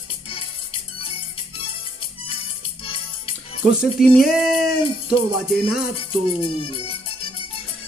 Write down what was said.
Con sentimiento vallenato.